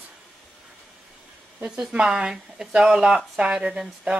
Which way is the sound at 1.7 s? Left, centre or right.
Centre.